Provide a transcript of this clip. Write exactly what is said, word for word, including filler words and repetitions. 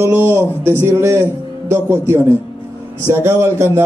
Solo decirle dos cuestiones. Se acaba el carnaval.